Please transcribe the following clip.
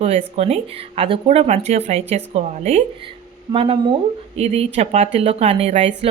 వేసుకొని అది కూడా మంచిగా ఫ్రై చేసుకోవాలి. మనము ఇది చపాతీల్లో కానీ రైస్లో.